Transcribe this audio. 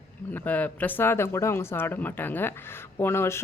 நம்ம பிரசாதம் கூட அவங்க சாப்பிட மாட்டாங்க. போன வருஷம்.